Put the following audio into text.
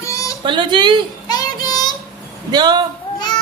पल्लू जी। दो।